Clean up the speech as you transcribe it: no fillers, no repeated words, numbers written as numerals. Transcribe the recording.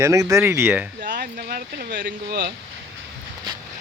எனக்கு தெரியலையே. இந்த மரத்துல பாருங்கவோ.